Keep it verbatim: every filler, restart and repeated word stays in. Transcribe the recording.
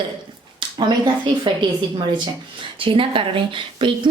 Omega three fatty acid મળે છે, જેના કારણે પેટની.